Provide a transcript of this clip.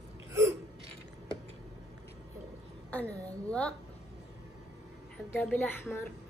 أنا يلا حبدأ بالأحمر.